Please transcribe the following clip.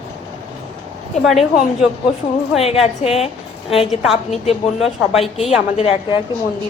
এবারে হোমযজ্ঞ শুরু হয়ে গেছে। এই যে তাপ নিতে বললো সবাইকেই, আমাদের একে একে মন্দির।